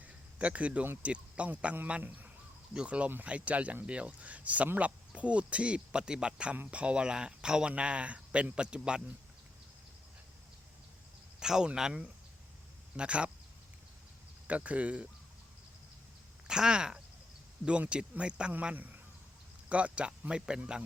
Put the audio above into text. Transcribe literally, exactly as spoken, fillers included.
ก็คือดวงจิตต้องตั้งมั่น อยู่กับลมหายใจอย่างเดียวสำหรับผู้ที่ปฏิบัติธรรมภาวนาภาวนาเป็นปัจจุบัน เท่านั้นนะครับ ก็คือ ถ้าดวงจิตไม่ตั้งมั่น ก็จะไม่เป็นดัง